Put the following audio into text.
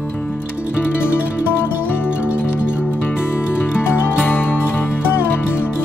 (no speech)